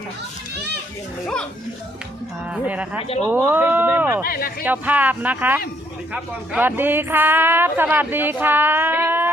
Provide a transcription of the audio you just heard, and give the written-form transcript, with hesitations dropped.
นี่นะคะ โอ้ เจ้าภาพนะคะ สวัสดีครับ สวัสดีครับ